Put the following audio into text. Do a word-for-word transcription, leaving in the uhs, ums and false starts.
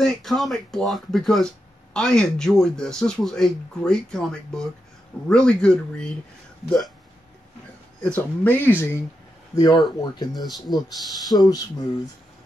Thank ComicBlock because I enjoyed this. This was a great comic book, really good read. The It's amazing the artwork in this looks so smooth.